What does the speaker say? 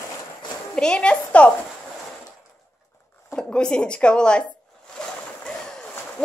Время стоп. Гусеничка, вылазь.